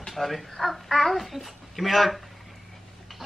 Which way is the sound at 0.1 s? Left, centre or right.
Centre.